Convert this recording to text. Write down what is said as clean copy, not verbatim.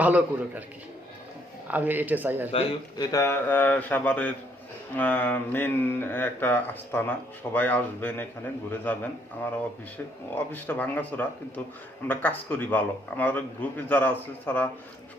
ভালো করুক আর কি, আমি এটা চাই আর কি। যাই হোক, এটা সাভারের মেন একটা আস্তানা, সবাই আসবেন এখানে ঘুরে যাবেন। আমার অফিসটা ভাঙ্গাচোরা, কিন্তু আমরা কাজ করি ভালো। আমার গ্রুপে যারা আছে তারা।